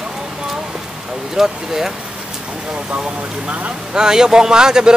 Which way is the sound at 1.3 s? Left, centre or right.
Centre.